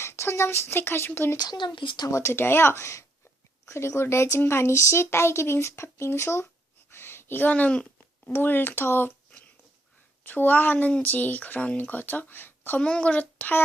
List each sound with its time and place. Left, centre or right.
0.0 s speech: left
2.0 s speech: left
2.3 s speech: left
6.9 s speech: left
10.2 s speech: left
12.8 s speech: left